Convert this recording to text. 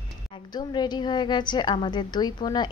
একদম রেডি হয়ে গেছে আমাদের দইপোনা।